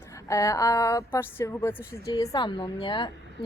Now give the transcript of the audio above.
A patrzcie w ogóle, co się dzieje za mną, nie?